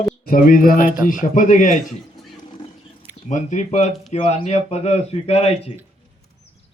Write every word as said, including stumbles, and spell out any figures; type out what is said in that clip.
संविधानाची शपथ घ्यायची, मंत्रीपद किंवा अन्य पद स्वीकारायची.